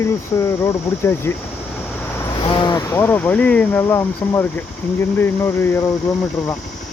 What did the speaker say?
Hills road பிடிச்சாச்சு. போகிற வழி நல்லா அம்சமாக இருக்குது. இங்கேருந்து இன்னொரு 20 கிலோமீட்டர் தான்.